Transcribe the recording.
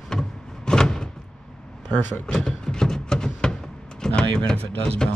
Perfect. Now even if it does bounce.